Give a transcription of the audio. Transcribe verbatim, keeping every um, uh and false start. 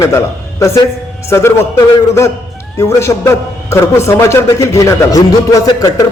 आला. तसेच सदर वक्तव्याविरोधात तीव्र शब्दात खरपूस समाचार देखील घेण्यात आला. हिंदुत्वाचे कट्टर.